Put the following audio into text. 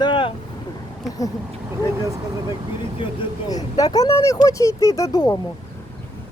Да. Хотел сказать, так берите додому. Так вона не хоче йти додому.